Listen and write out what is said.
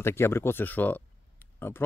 Такі абрикоси, що.